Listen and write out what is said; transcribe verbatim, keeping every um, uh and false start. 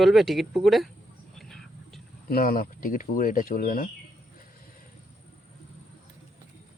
চলবে টিকিট পুকুরে? না না, টিকিট পুকুরে এটা চলবে না।